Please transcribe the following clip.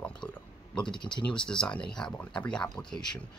On Pluto. Look at the continuous design they have on every application.